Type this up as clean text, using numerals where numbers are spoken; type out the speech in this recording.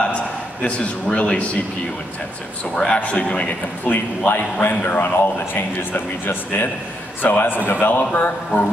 This is really CPU intensive. So we're actually doing a complete light render on all the changes that we just did. So as a developer, we're